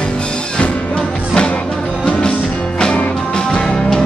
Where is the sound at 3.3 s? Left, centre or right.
Centre.